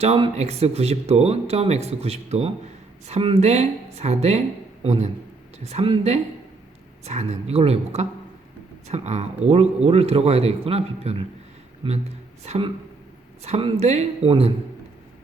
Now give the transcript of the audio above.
점 x 90도, 점 x 90도, 3대 4대 5는 3대 4는 이걸로 해볼까? 3, 아, 5를 들어가야 되겠구나, 빗변을. 그러면 3대 5는.